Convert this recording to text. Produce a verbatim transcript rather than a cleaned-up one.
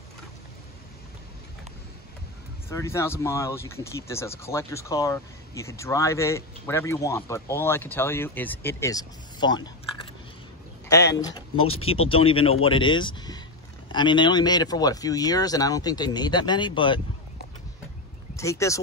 thirty thousand miles. You can keep this as a collector's car. You could drive it, whatever you want. But all I can tell you is it is fun. And most people don't even know what it is. I mean, they only made it for, what, a few years, and I don't think they made that many, but take this one.